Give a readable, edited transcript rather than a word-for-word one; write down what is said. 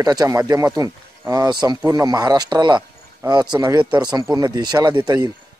माध्यमातून संपूर्ण महाराष्ट्राला च नव्हे तर संपूर्ण देशाला देता येईल.